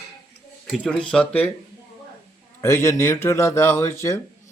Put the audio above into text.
খিচুড়ির সাথে এই যে নিউটেলা দেওয়া হয়েছে।